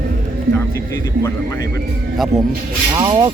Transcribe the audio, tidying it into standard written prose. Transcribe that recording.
30-40 ขวดแล้วมาให้เพิ่น ครับผม เอา